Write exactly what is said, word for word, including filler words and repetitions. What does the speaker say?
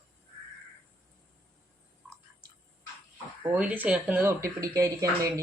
Oil ചേർക്കുന്നത് ഒട്ടിപ്പിടിക്കാതിരിക്കാൻ വേണ്ടി.